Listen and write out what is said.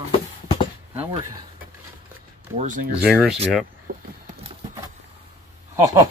That work. War zingers. Zingers, yep.